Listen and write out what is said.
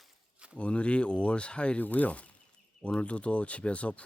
오늘이 5월 4일이고요. 오늘도 또 집에서.